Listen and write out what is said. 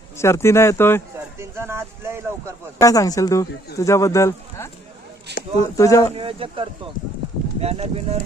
शर्तीनं येतोय. शर्तींचा नाद लय लवकर पोहोचतो. काय सांगशील तू तुझ्याबद्दल? तुझ्या नियोजक करतो बॅनर बिनर.